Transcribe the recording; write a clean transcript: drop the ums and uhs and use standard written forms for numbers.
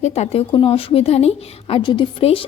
তাতেও কোনো অসুবিধা নেই। আর যদি ফ্রেশ